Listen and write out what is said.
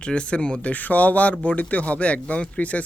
ড্রেসের মধ্যে সবার বডিতে হবে একদম ফ্রি সাইজ।